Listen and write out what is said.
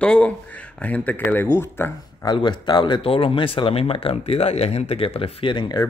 Todo. Hay gente que le gusta algo estable todos los meses la misma cantidad y hay gente que prefieren.